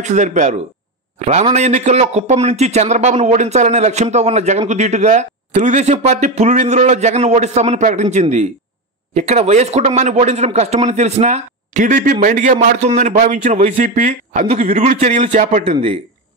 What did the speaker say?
జరిపారు. రానున్న ఎన్నికల్లో కుప్పం నుంచి చంద్రబాబును ఓడించాలనే లక్ష్యంతో ఉన్న జగన్కు దీటుగా తెలుగుదేశం పార్టీ పులివెందులలో జగన్ ఓడిస్తామని ప్రకటించింది. ఇక్కడ వైఎస్ కుటుంబాన్ని ఓడించడం కష్టమని తెలిసినా TDP mind game ఆడుతుందని భావించిన వైసీపీ అందుకు విరుగుడు చర్యలు చేపట్టింది.